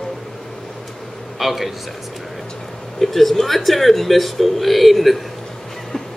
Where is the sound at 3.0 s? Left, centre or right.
Centre.